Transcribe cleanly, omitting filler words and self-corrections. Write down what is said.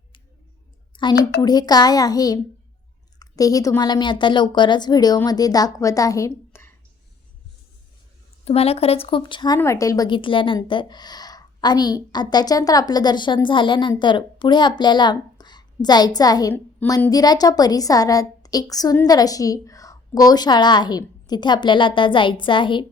आणि पुढे काय आहे तेही तुम्हाला मी आता लवकरच व्हिडिओमध्ये दाखवत आहे. तुम्हाला खरंच खूप छान वाटेल बघितल्यानंतर. आणि त्याच्यानंतर आपलं दर्शन झाल्यानंतर पुढे आपल्याला जायचं आहे. मंदिराच्या परिसरात एक सुंदर अशी गोशाळा आहे, तिथे आपल्याला आता जायचं आहे.